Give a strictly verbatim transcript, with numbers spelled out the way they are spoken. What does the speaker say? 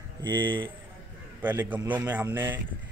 ये पहले गमलों में हमने।